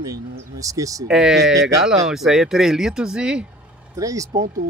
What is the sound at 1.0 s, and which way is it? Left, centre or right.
Speech, centre.